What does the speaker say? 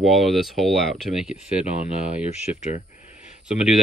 Waller this hole out to make it fit on your shifter. So I'm gonna do that.